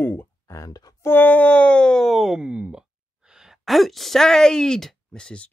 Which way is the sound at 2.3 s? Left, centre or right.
Centre.